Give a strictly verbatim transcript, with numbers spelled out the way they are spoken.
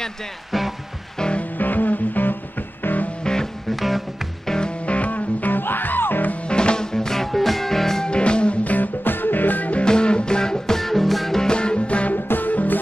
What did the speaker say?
Can't dance.